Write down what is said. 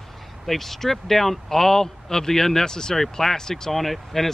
They've stripped down all of the unnecessary plastics on it, and